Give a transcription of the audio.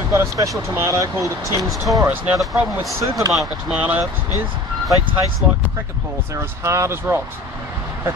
We've got a special tomato called the Timms Taurus. Now the problem with supermarket tomatoes is they taste like cricket balls. They're as hard as rocks.